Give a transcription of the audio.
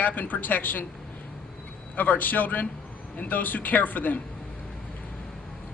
Gap in protection of our children and those who care for them.